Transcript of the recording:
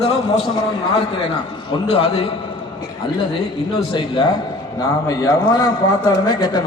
அளவு மோசமானவன் நான் இருக்கிறேனா? ஒன்று அது, அல்லது இன்னொரு சைட்ல நாம எவனை பார்த்தாலுமே கெட்ட.